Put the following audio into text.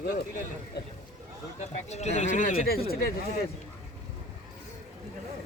ছুটে যাবে, ছুটে যাবে। ছুটে।